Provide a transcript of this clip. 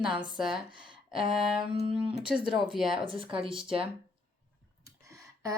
Finanse, czy zdrowie odzyskaliście.